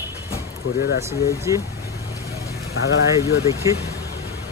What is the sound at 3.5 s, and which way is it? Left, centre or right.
Speech, centre.